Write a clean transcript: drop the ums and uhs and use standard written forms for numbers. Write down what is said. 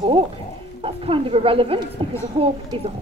Hawk. That's kind of irrelevant because a hawk is a